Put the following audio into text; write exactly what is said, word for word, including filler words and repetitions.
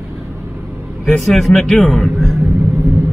This is Midoun.